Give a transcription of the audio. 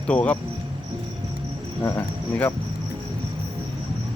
ตัวครับ นี่ครับ